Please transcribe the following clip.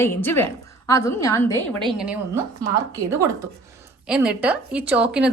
Inch വേണം. അതും ഞാൻ ദേ ഇവിടെ ഇങ്ങനെ ഒന്ന് മാർക്ക് ചെയ്ത് കൊടുത്തു. എന്നിട്ട് ഈ ചോക്കിന്